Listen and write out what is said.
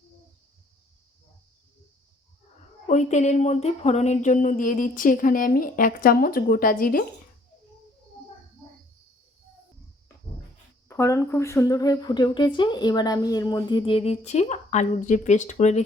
ওই তেলের মধ্যে ফোড়নের জন্য দিয়ে দিচ্ছি এখানে আমি 1 চামচ গোটা জিরে। ফোড়ন খুব সুন্দর হয়ে ফুটে উঠেছে। এবার আমি এর মধ্যে দিয়ে দিচ্ছি আলুর যে পেস্ট করে।